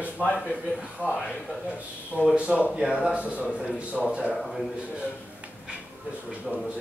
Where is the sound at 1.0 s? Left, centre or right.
Right.